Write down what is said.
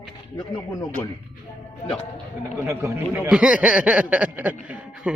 Yo keno guno goni. Nah. Guno-guno goni.